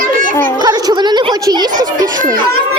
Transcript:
Коротше, вона не хоче їсти, пішли.